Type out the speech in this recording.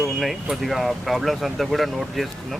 ఉన్నాయి. కొద్దిగా ప్రాబ్లమ్స్ అంతా కూడా నోట్ చేసుకున్నాం.